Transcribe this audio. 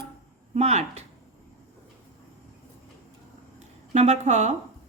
মাঠ। নাম্বার খ।